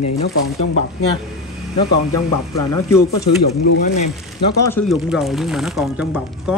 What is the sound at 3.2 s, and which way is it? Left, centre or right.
Speech, left.